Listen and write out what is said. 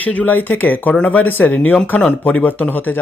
জুলাই থেকে করোনা ভাইরাসের নিয়মকানুন পরিবর্তন হতে।